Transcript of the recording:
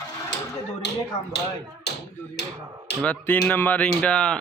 এবার 3 নাম্বার রিংটা।